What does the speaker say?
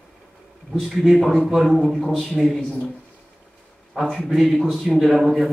Bousculé par les poids lourds du consumérisme, affublé des costumes de la modernité.